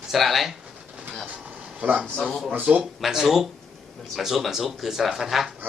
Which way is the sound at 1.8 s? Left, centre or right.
Right.